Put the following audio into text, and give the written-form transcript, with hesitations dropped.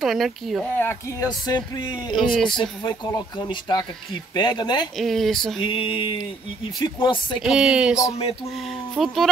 Antônio, aqui, ó. É, aqui eu sempre vou colocando estaca que pega, né? Isso. E fica uma seca igualmente um...